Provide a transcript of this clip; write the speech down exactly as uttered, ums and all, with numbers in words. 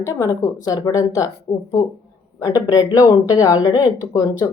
అంటే మనకు సరిపడంత ఉప్పు, అంటే బ్రెడ్లో ఉంటుంది ఆల్రెడీ, కొంచెం.